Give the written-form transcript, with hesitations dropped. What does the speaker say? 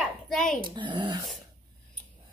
Same.